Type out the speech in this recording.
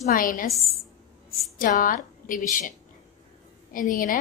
Minus star division എന്നിങ്ങനെ.